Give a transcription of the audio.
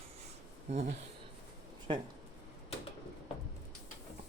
Sì.